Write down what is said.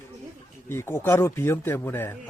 이 꽃가루 비염 때문에.